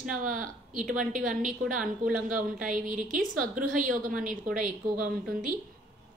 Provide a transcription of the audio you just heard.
ఇటువంటివన్నీ కూడా అనుకూలంగా ఉంటాయి వీరికి. స్వగృహ యోగం అనేది కూడా ఎక్కువగా ఉంటుంది.